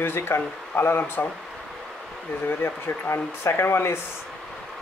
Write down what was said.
Music and alarm sound. This is very appreciated. And second one is